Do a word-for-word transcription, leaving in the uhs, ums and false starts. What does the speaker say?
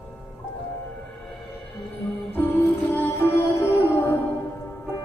伸びた影を。